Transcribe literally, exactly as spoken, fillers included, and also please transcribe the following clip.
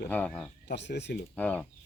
হ্যাঁ হ্যাঁ। তার ছেলে ছিল। হ্যাঁ।